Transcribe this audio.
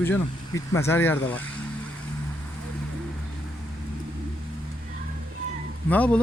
Canım bitmez, her yerde var. Ne yapalım?